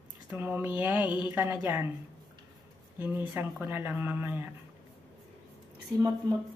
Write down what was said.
Gusto mo umihi, ihi ka na dyan. Linisan ko na lang mamaya. Si Motmot.